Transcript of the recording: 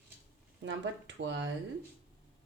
Number 12.